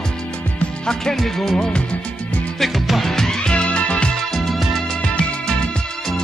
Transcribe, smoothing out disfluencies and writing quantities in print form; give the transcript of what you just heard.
How can you go wrong? Think about it.